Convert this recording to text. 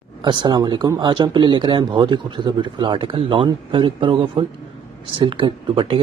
अस्सलाम वालेकुम। आज हम आपके लिए लेकर आए हैं बहुत ही खूबसूरत beautiful article. Lawn fabric पर होगा, फुल सिल्क के दुपट्टे के।